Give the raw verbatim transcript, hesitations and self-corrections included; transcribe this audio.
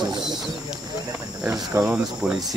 Esos, esos cabrones policías.